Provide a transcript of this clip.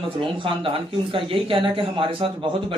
मजलूम खानदान की, उनका यही कहना है कि हमारे साथ बहुत।